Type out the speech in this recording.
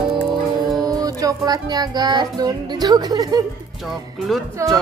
Coklatnya guys, don di coklat. Coklat.